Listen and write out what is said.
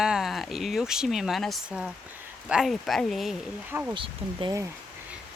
일 욕심이 많아서 빨리빨리 일하고 싶은데.